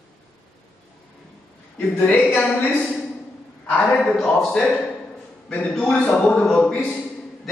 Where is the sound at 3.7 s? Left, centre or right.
Left.